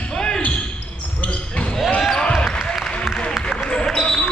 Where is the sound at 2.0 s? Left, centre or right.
Centre.